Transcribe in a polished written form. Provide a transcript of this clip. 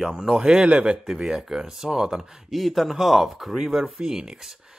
No helvetti vieköön, saatan. Ethan Hawke, River Phoenix.